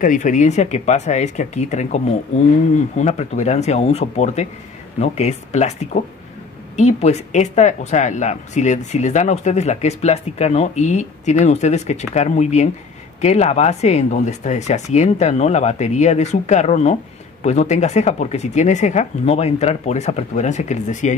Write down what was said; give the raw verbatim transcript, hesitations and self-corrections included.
Diferencia que pasa es que aquí traen como un, una protuberancia o un soporte, ¿no? Que es plástico. Y pues esta, o sea, la, si, le, si les dan a ustedes la que es plástica, ¿no? Y tienen ustedes que checar muy bien que la base en donde está, se asienta, ¿no? La batería de su carro, ¿no? Pues no tenga ceja, porque si tiene ceja no va a entrar por esa protuberancia que les decía.